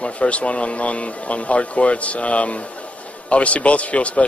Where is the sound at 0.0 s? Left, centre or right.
Left.